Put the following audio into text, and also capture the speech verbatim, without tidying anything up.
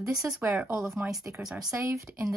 This is where all of my stickers are saved in the